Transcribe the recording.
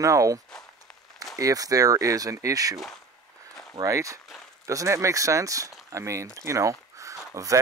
Know if there is an issue, right? Doesn't that make sense? I mean, you know,